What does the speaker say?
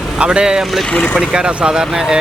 അവിടെ നമ്മൾ കൂലിപ്പണിക്കാരാ സാധാരണ.